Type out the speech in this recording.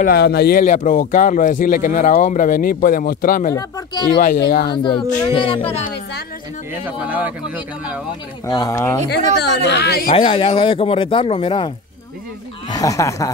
La Nayeli a provocarlo, a decirle que no era hombre, vení, pues demostrármelo. Y va llegando el che. No era para besarlo, sino que esa palabra que me dijo que no era hombre. Ajá. Ay, ya sabes cómo retarlo, mira.